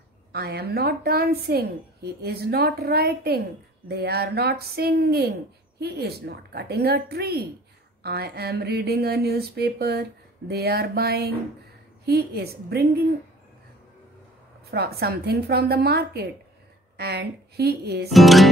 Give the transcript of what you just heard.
I am not dancing. He is not writing. They are not singing. He is not cutting a tree. I am reading a newspaper. They are buying. He is bringing something from the market and he is.